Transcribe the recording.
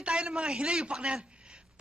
Tayo ng mga hinayupak na yan.